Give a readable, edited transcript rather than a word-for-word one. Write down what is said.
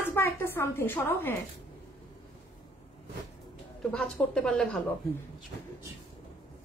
বা একটা সামথিং সরাও। হ্যাঁ, একটু ভাঁজ করতে পারলে ভালো।